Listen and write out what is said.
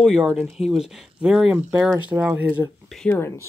Yard, and he was very embarrassed about his appearance.